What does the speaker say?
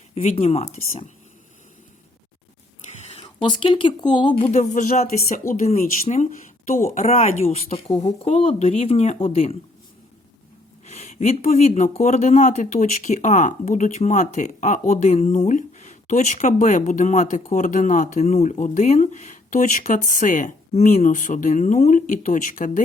Відніматися. Оскільки коло буде вважатися одиничним, то радіус такого кола дорівнює 1. Відповідно, координати точки А будуть мати А1, 0, точка Б буде мати координати 0, 1, точка С мінус 1, 0 і точка Д.